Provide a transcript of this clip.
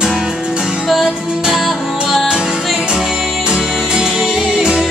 But now I'm clear.